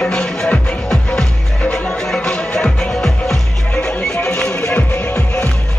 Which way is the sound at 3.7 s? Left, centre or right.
Centre.